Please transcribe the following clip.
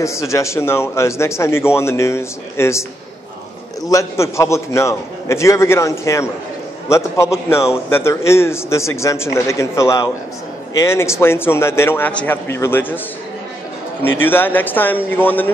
A suggestion, though, is next time you go on the news is let the public know. If you ever get on camera, let the public know that there is this exemption that they can fill out and explain to them that they don't actually have to be religious. Can you do that next time you go on the news?